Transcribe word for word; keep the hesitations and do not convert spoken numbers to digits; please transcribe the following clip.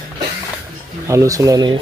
Alosonani.